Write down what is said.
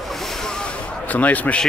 It's a nice machine.